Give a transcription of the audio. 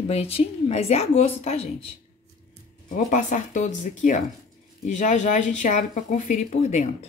Bonitinho, mas é a gosto, tá, gente? Eu vou passar todos aqui, ó. E já já a gente abre pra conferir por dentro.